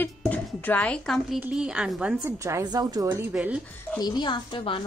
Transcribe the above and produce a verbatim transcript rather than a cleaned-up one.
Dry completely, and once it dries out really well, maybe after one.